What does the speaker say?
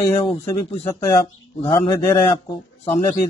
है, उससे भी पूछ सकते हैं आप, उदाहरण भी दे रहे हैं आपको सामने भी।